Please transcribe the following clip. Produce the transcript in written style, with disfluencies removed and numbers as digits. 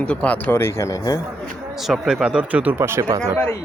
কিন্তু পাথর এখানে, হ্যাঁ, সবটাই পাথর, চতুর্পাশে পাথর।